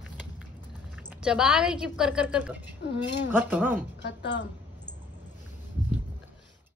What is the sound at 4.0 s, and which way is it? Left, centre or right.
Speech, left.